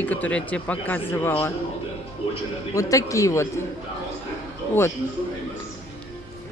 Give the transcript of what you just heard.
Которые я тебе показывала. Вот такие вот. Вот.